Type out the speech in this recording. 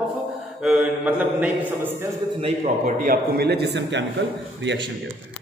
मतलब नई substance with नई प्रॉपर्टी आपको मिले, जिसे हम केमिकल रिएक्शन कहते हैं।